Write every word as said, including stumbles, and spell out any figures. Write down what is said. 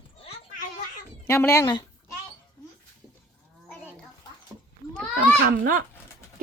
ยามมื้อแรงนะ ค่ำๆเนาะ.